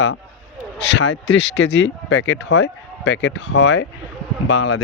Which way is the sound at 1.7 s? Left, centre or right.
Left.